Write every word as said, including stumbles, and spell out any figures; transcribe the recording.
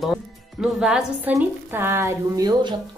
No vaso sanitário, o meu já